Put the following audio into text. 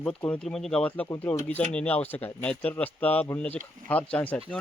सोबत कोणीतरी म्हणजे गावातला कोणतरी ओळखीचा नेणे आवश्यक आहे, नाहीतर रस्ता भुलण्याचे फार चान्स आहेत.